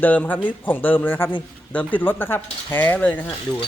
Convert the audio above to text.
เดิมครับนี่ของเดิมเลยนะครับนี่เดิมติดรถนะครับแท้เลยนะฮะดู